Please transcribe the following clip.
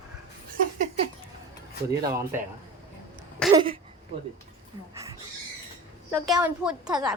ตัวนี้ระวังแตกนะ พูดสิ นกแก้วมันพูดภาษา